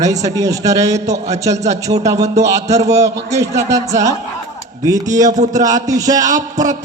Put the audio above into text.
लढाईसाठी असणार आहे तो अचलचा छोटा बंधू अथर्व, मंगेश दादांचा द्वितीय पुत्र, अतिशय अप्रतिम.